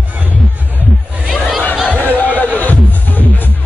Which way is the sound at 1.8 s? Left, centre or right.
Left.